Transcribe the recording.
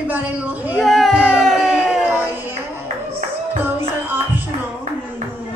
Everybody, little hanky panky. Oh, yes. Clothes are optional.